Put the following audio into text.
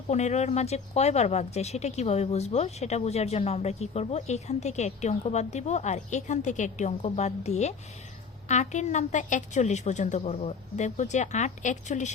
15-এর মাঝে কয়বার ভাগ যায় সেটা কিভাবে বুঝবো? সেটা বোঝার জন্য আমরা কি করব, এখান থেকে একটি অঙ্ক বাদ দিব আর এখান থেকে একটি অঙ্ক বাদ দিয়ে 8-এর নামটা 41 পর্যন্ত পড়ব। দেখবো যে 8 41।